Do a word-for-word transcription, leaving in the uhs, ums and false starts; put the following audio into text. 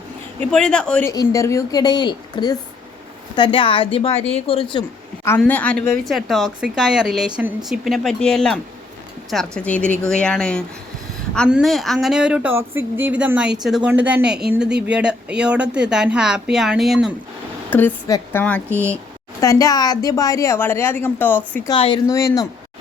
ഇപ്പോഴിതാ ഒരു ഇന്റർവ്യൂക്കിടയിൽ ക്രിസ് തന്റെ ആദ്യ ഭാര്യയെക്കുറിച്ചും അന്ന് അനുഭവിച്ച ടോക്സിക്കായ റിലേഷൻഷിപ്പിനെ പറ്റിയെല്ലാം ചർച്ച ചെയ്തിരിക്കുകയാണ്. അന്ന് അങ്ങനെ ഒരു ടോക്സിക് ജീവിതം നയിച്ചത് കൊണ്ട് തന്നെ ഇന്ന് ദിവ്യയോടൊത്ത് താൻ ഹാപ്പിയാണ് എന്നും ക്രിസ് വ്യക്തമാക്കി. തന്റെ ആദ്യ ഭാര്യ വളരെയധികം ടോക്സിക് ആയിരുന്നു എന്നും.